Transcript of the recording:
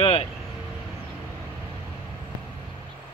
Good.